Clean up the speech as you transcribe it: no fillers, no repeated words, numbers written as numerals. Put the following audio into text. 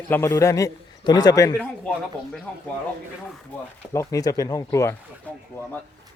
เรามาดูด้านนี้ ตัวนี้จะเป็น ห้องครัวครับผมเป็นห้องครัวล็อกนี้เป็นห้องครัว ล็อกนี้จะเป็นห้องครัว ห้องครัวมา